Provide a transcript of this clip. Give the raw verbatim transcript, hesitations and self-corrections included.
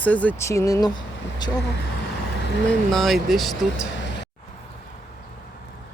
Все зачинено. Нічого не знайдеш тут.